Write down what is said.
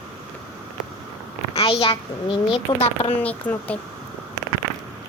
А як мені туди проникнути?